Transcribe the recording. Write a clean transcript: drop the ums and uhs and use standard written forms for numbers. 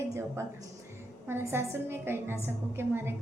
જાઉં, પણ મારા સાસુને કહી ના શકું કે મારે.